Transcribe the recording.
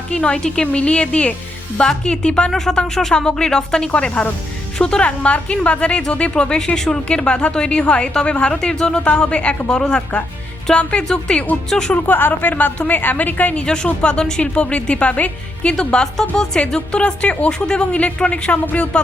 বাকি 9টিকে মিলিয়ে দিয়ে বাকি 53% সামগ্রী রফতানি করে ভারত। সুতরাং মার্কিন বাজারে যদি প্রবেশে শুল্কের বাধা তৈরি হয়, তবে ভারতের জন্য তা হবে এক বড় ধাক্কা। ট্রাম্পের যুক্তি, উচ্চ শুল্ক আরোপের মাধ্যমে আমেরিকায় নিজস্ব উৎপাদন শিল্প বৃদ্ধি পাবে, কিন্তু বাস্তব বলছে যুক্তরাষ্ট্রে ওষুধ এবং ইলেকট্রনিক সামগ্রী উৎপাদন।